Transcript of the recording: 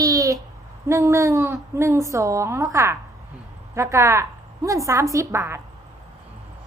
4 11 12 เนาะค่ะ แล้วก็เงิน 30 บาท